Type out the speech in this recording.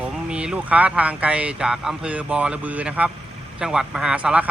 ผมมีลูกค้าทางไกลจากอำเภอบอระบือนะครับ จังหวัดมหาสารค